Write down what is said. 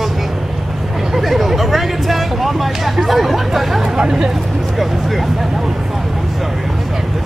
Orangutan on my back. Oh, what the hell? Let's go, let's do it. I'm sorry, I'm sorry.